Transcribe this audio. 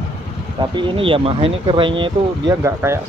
Tapi ini Yamaha ini kerennya itu dia nggak kayak